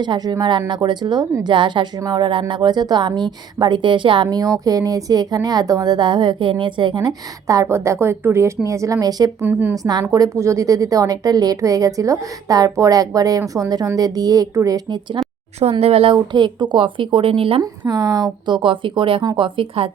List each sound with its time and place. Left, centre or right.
0.0 s speech: right
4.4 s speech: right
7.4 s a woman's voice: right
9.4 s a woman's voice: right
9.7 s a woman's voice: right
15.7 s speech: right
17.6 s speech: right